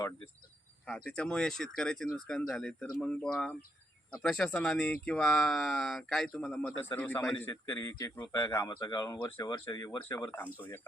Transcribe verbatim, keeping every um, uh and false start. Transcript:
Plot दिसतात. हा, त्याच्यामुळे या शेतकऱ्याचे नुकसान झाले. तर मग बुवा प्रशासनाने किंवा काय तुम्हाला मदत केली पाहिजे? सर्वसामान्य शेतकरी एक एक रुपया घामाचा गाळून वर्ष वर्ष वर्षभर थांबतो. या.